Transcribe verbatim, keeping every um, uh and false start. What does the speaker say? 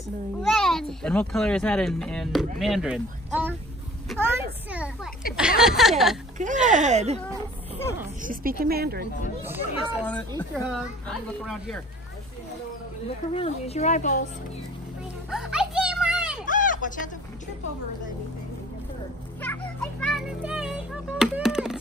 Red. And what color is that in, in Mandarin? Uh, yeah, good. She's speaking Mandarin. On it. Eat your hug. Let me look around here. Look around. Use your eyeballs. I see one! Ah, watch out to trip over anything and get hurt. I found a thing. How about that?